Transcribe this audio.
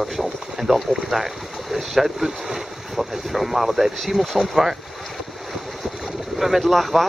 Zand. En dan op naar de zuidpunt van het vermalendijde Simonszand, waar we met laag water.